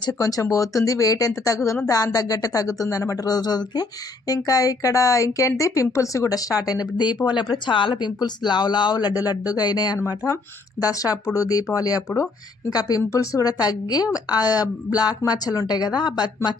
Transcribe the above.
కొంచెం పోతుంది. వెయిట్ ఎంత తగ్గుతుందో దాని తగ్గట్టే తగ్గుతుంది అనమాట రోజు రోజుకి. ఇంకా ఇక్కడ ఇంకేంటి, పింపుల్స్ కూడా స్టార్ట్ అయినాయి. దీపావళి అప్పుడు చాలా పింపుల్స్ లావు లావు లడ్డు లడ్డుగా అయినాయి అనమాట. దసరా అప్పుడు, దీపావళి అప్పుడు ఇంకా పింపుల్స్ కూడా తగ్గి ఆ బ్లాక్ మచ్చలు ఉంటాయి కదా, ఆ మచ్చ.